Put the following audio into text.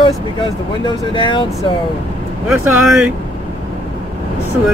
Us because the windows are down, so. We're sorry.